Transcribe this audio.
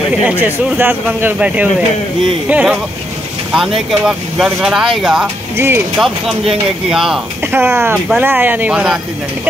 अच्छा, सूरदास बनकर बैठे हुए हैं। जी, जब खाने के वक्त गड़गड़ाएगा जी तब समझेंगे कि हाँ हाँ बना है या नहीं बना कि नहीं।